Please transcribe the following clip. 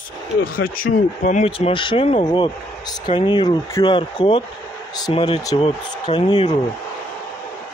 Хочу помыть машину, вот, сканирую QR-код. Смотрите, вот, сканирую.